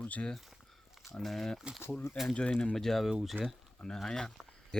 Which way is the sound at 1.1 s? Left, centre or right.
Centre.